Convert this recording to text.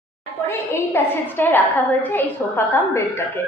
তারপরে এই প্যাসেজটায় রাখা হয়েছে এই সোফা কাম বেডটাকে।